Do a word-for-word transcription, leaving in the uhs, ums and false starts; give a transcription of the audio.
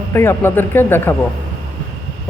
আপনাদেরকে দেখাবো।